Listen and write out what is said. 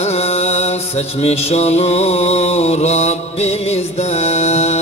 Seçmiş onu Rabbimizden.